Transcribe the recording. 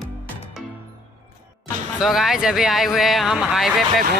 तो गाइस अभी आए हुए हैं हम हाईवे पे।